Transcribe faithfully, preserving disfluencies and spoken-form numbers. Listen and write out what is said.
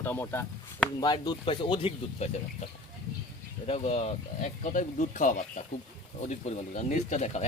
মোটা মোটা মায়ের দুধ পাইছে, অধিক দুধ পাইছে বাচ্চাটা। এটা আহ, এক কথায় দুধ খাওয়া বাচ্চা, খুব অধিক পরিমাণ দুধ। আর নিচটা দেখা।